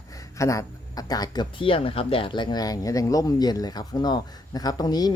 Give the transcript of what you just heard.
ขนาดอากาศเกือบเที่ยงนะครับ แดดแรงๆอย่างเงี้ยยังร่มเย็นเลยครับข้างนอกนะครับ ตรงนี้